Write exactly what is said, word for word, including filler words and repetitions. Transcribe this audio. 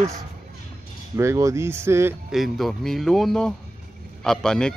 Luego dice en dos mil uno Apaneca.